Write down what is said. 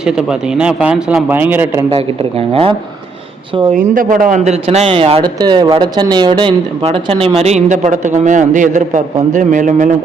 விஷயத்தை பார்த்தீங்கன்னா ஃபேன்ஸ் எல்லாம் பயங்கர ட்ரெண்ட் ஆக்கிட்டு இருக்காங்க. ஸோ இந்த படம் வந்துருச்சுன்னா அடுத்து வடசென்னையோட இந்த வடசென்னை மாதிரி இந்த படத்துக்குமே வந்து எதிர்பார்ப்பு வந்து மேலும் மேலும்.